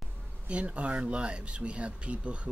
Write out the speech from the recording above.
In our lives, we have people who